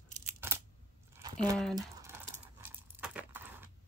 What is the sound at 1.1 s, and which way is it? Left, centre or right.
Crumpling, centre.